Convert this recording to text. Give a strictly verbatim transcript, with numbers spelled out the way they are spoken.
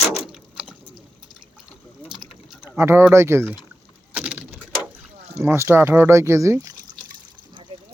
আঠারোটাই KG মাছটা, আঠারোটাই KG.